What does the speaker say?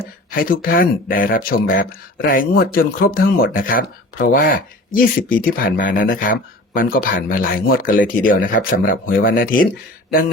ให้ทุกท่านได้รับชมแบบรายงวดจนครบทั้งหมดนะครับ เพราะว่า 20 ปีที่ผ่านมานั้นนะครับ มันก็ผ่านมาหลายงวดกันเลยทีเดียวนะครับสำหรับหวยวันอาทิตย์ดัง